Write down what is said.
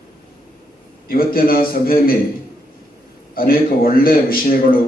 ಇವತ್ತಿನ ಸಭೆಯಲ್ಲಿ ಅನೇಕ ಒಳ್ಳೆಯ ವಿಷಯಗಳು.